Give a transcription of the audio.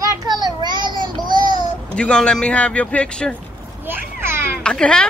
I color red and blue. You going to let me have your picture? Yeah. I can have